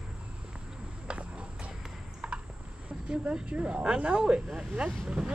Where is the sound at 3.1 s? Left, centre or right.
Right.